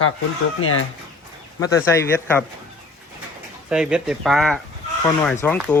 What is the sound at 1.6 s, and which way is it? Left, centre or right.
Speech, centre.